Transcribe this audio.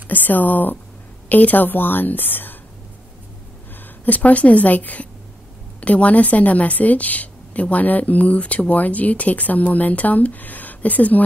So, Eight of Wands. This person is like, they want to send a message. They want to move towards you, take some momentum. This is more